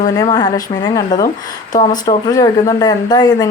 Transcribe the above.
മഹാലക്ഷ്മിനെയും കണ്ടതും Thomas doctor ചോദിക്കുന്നുണ്ട്, എന്തായി?